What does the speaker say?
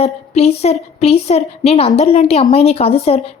Please sir, please sir, నేను అందరిలాంటి అమ్మాయిని కాదు సార్.